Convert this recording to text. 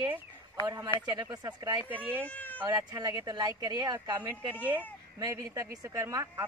और हमारे चैनल को सब्सक्राइब करिए और अच्छा लगे तो लाइक करिए और कमेंट करिए। मैं विनीता विश्वकर्मा।